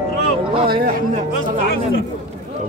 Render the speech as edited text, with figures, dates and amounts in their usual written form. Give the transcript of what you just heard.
والله إحنا.